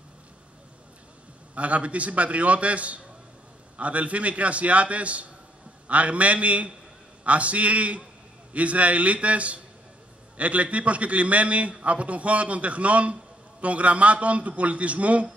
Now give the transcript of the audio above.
Αγαπητοί συμπατριώτες, αδελφοί Μικρασιάτες, Αρμένοι, Ασσύριοι, Ισραηλίτες, εκλεκτοί προσκεκλημένοι από τον χώρο των τεχνών, των γραμμάτων, του πολιτισμού.